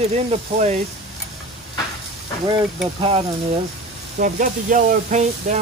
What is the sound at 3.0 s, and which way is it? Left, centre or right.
Speech, centre.